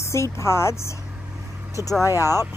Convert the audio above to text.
Seed pods to dry out.